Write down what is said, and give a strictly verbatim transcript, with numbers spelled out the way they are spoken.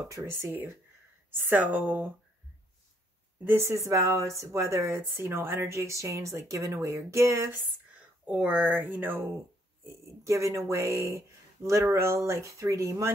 To receive. So this is about whether it's, you know, energy exchange, like giving away your gifts, or, you know, giving away literal like three D money.